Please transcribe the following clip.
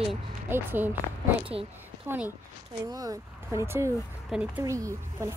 18, 19, 20, 21, 22, 23, 24.